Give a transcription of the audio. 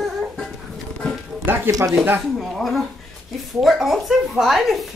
Dá aqui pra dentro, dá. Senhora, que for? Aonde você vai, meu filho?